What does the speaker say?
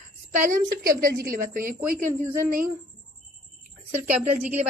पहले हम सिर्फ कैपिटल जी के लिए बात करेंगे, कोई कंफ्यूजन नहीं, सिर्फ कैपिटल जी के लिए।